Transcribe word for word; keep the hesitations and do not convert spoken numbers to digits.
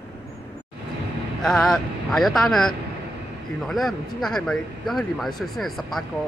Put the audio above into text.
誒埋咗單啦！原來咧唔知點解係咪因為連埋稅先係十八個。